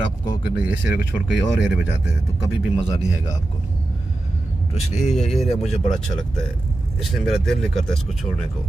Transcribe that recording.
आपको कहो कि नहीं, इस एरिया को छोड़ कर और एरिया में जाते हैं, तो कभी भी मज़ा नहीं आएगा आपको। तो इसलिए ये एरिया मुझे बड़ा अच्छा लगता है, इसलिए मेरा दिल नहीं करता इसको छोड़ने को।